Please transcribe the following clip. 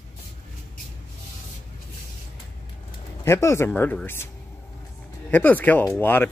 Hippos are murderers. Hippos kill a lot of